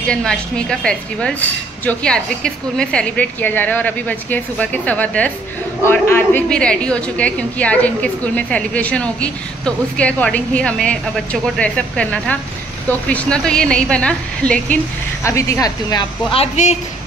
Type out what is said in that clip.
जन्माष्टमी का फेस्टिवल जो कि आद्विक के स्कूल में सेलिब्रेट किया जा रहा है और अभी बज गए सुबह के 10:15 और आद्विक भी रेडी हो चुके हैं क्योंकि आज इनके स्कूल में सेलिब्रेशन होगी, तो उसके अकॉर्डिंग ही हमें बच्चों को ड्रेसअप करना था। तो कृष्णा तो ये नहीं बना, लेकिन अभी दिखाती हूँ मैं आपको। आद्विक।